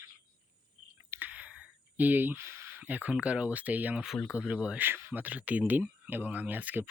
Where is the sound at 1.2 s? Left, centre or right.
Right.